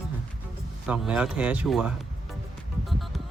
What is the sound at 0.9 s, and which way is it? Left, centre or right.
Speech, centre.